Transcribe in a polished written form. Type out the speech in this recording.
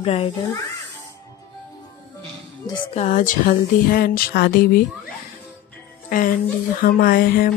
Bridal, जिसका आज हल्दी है एंड शादी भी। एंड हम आए हैं।